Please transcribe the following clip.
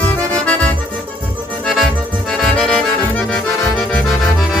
(no speech)